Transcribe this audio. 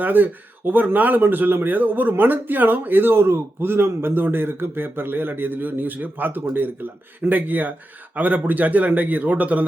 அதாவது ஒவ்வொரு நாளும் என்று சொல்ல முடியாது, ஒவ்வொரு மணித்தியானம் ஏதோ ஒரு புதினம் வந்து கொண்டே இருக்கும். பேப்பர்லையோ இல்லாட்டி எதுலையோ நியூஸ்லையோ பார்த்து கொண்டே இருக்கலாம். இன்றைக்கு அவரை பிடிச்சாச்சு, இல்லை இன்றைக்கு ரோட்டை திறந்து.